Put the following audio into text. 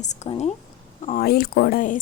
వేసుకొని ఆయిల్ కూడా.